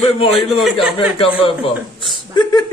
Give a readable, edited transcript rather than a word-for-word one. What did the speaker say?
മുളകിൽ നോക്കി അമ്മ എടുക്കാൻ പോയപ്പോ.